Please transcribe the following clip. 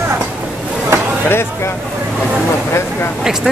Fresca, lechuga fresca.